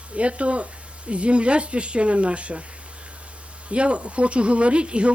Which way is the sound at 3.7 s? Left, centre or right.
Right.